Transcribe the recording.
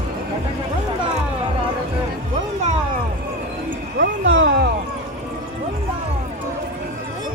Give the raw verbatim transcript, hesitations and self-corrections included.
Govinda Govinda Govinda.